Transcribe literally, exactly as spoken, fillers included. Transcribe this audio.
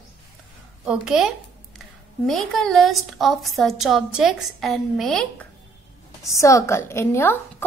Okay. Make a list of such objects and make circle in your